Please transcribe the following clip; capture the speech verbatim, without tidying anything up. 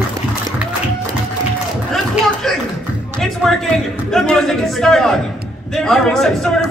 It's working! It's working! The music is starting! They're doing some sort of